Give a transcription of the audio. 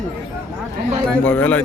90,000.